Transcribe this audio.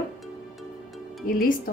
Y listo.